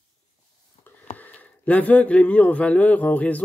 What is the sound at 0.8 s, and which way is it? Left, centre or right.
Speech, left.